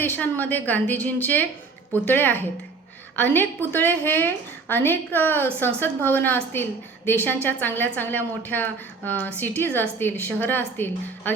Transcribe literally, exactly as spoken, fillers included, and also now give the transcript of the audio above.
देशांमध्ये गांधीजींचे पुतळे आहेत. अनेक पुतळे हे अनेक संसद भवनं असतील, देशांच्या चांगल्या चांगल्या मोठ्या सिटीज असतील, शहरं असतील.